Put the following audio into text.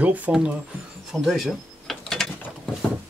Hulp van deze.